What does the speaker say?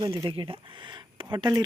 ಬಂದಿದೆ ಗಿಡ ಪಾಟಲ್ಲಿ.